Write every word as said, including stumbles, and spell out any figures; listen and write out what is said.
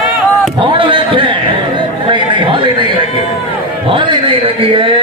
हुण वेखे नहीं नहीं हाले नहीं लगी, हाले नहीं लगी है।